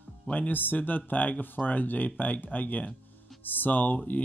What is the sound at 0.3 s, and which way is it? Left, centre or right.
Speech, left.